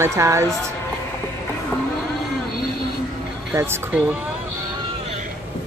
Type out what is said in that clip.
Monetized. That's cool.